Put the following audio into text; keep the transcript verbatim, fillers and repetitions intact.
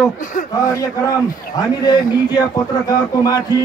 कार्यक्रम हामीले मिडिया पत्रकारको माथि।